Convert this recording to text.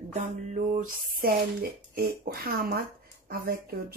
Dans l'eau, sel et وحامض avec.